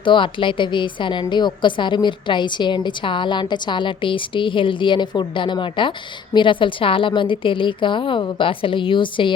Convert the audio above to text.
అట్లయితే వేసానండి. ఒక్కసారి మీరు ట్రై చేయండి. చాలా అంటే చాలా టేస్టీ, హెల్దీ అనే ఫుడ్ అనమాట. మీరు అసలు చాలామంది తెలియక అసలు యూజ్.